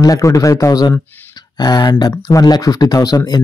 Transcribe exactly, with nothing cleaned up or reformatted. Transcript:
Lakh twenty-five thousand and one lakh fifty thousand in.